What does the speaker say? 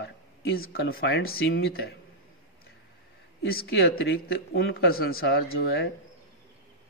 Is confined, सीमित है। इसके अतिरिक्त उनका संसार जो है।